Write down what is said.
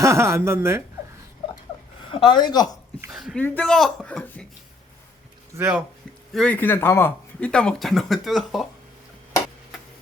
안 났네. 아, 이거 뜨거워. 드세요. 여기 그냥 담아. 이따 먹자. 너무 뜨거워.